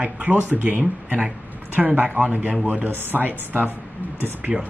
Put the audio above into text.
I close the game and I turn it back on again, will the side stuff disappear?